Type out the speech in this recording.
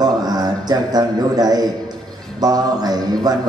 บ่อาจจักตั้งอยู่ได้ บ่ให้หวั่น